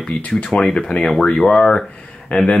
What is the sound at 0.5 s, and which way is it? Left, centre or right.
Speech, centre.